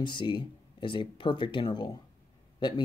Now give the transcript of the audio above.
is a perfect interval. That means